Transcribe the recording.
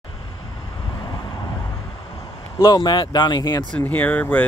Hello, Matt. Donnie Hansen here with